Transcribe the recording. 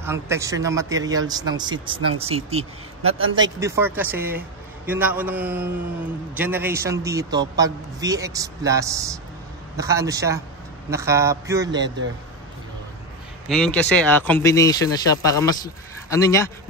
Ang texture ng materials ng seats ng City. Not unlike before kasi, yung naunang generation dito, pag VX Plus, naka ano siya, naka pure leather. Ngayon kasi combination na siya para mas ano niya,